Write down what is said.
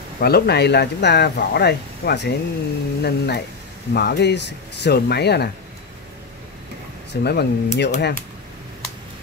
Và lúc này là chúng ta vỏ đây, các bạn sẽ nên này mở cái sườn máy ra nè, sườn máy bằng nhựa ha.